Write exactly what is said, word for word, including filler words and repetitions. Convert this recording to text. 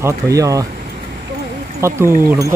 Họ thổi à, họ tu lòng.